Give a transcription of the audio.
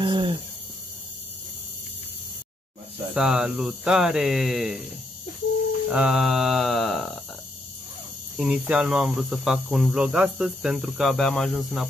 Salutare! Inițial nu am vrut să fac un vlog astăzi pentru că abia am ajuns în